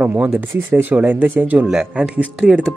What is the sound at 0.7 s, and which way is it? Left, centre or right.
Speech, right.